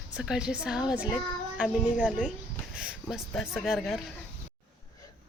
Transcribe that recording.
सकाळचे 6 वाजलेत, आम्ही निघालोय. मस्त असं गारगार.